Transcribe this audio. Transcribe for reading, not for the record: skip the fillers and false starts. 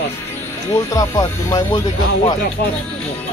Ultra fast, e mai mult decât fast. Ultra fast.